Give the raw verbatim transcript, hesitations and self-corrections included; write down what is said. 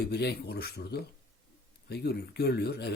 Bir renk oluşturdu ve görülüyor. Evet.